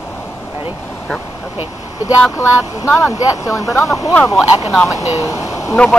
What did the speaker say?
Ready? Yep. Okay. The Dow collapses not on debt ceiling, but on the horrible economic news. Nobody.